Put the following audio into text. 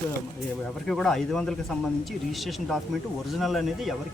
ఎవరికి కూడా 500కి సంబంధించి registration document original అనేది ఎవరికి.